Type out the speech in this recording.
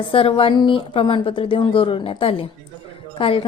सर्वांनी प्रमाणपत्र देऊन गौरवण्यात आले. कार्यक्रम.